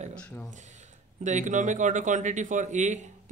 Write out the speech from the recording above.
The economic order quantity for A।